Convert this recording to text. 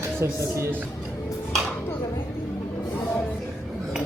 Sempre 10.